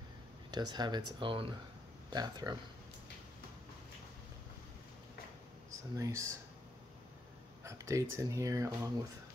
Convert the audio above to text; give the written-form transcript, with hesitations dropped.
It does have its own bathroom. Some nice updates in here along with